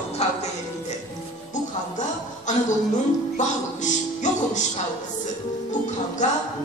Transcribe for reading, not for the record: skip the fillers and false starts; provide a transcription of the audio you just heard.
Kavga yerinde. Bu kavga Anadolu'nun varoluş, yok oluş kavgası. Bu kavga.